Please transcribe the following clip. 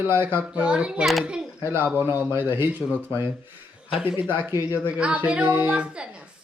Like atmayı unutmayın. Hele abone olmayı da hiç unutmayın. Hadi bir dahaki videoda Abone görüşelim. olmazsanız.